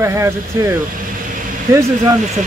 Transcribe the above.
Has it too. His is on the